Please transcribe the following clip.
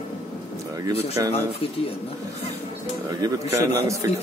Da gibt es keine, frittiert, ne? Da gibt es kein langes.